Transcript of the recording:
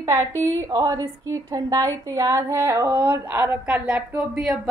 Patty और इसकी ठंडाई तैयार है और आरव का लैपटॉप भी अब।